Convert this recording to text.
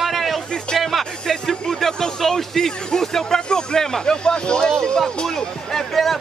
É o sistema, cê se fudeu que eu sou o X, o seu próprio problema. Eu faço esse bagulho, é pela